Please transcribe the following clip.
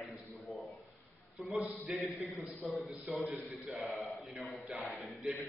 In the war. For most, David Finkel spoke of the soldiers that have died, and David